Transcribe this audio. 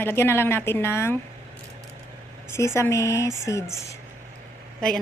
Lagyan na lang natin ng sesame seeds. Ay,